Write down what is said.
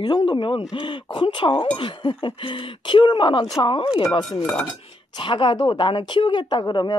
이 정도면 큰 창? 키울 만한 창? 예, 맞습니다. 작아도 나는 키우겠다 그러면.